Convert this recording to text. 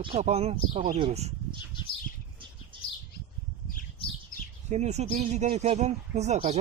Kapağını kapatıyoruz. Şimdi su birinci deliklerden hızlı akacak.